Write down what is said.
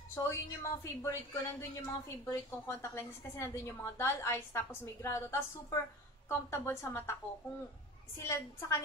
So, yun yung mga favorite ko. Nandun yung mga favorite kong contact lenses kasi nandun yung mga doll eyes, tapos may grado, tapos super comfortable sa mata ko. Kung sila, sa kanila,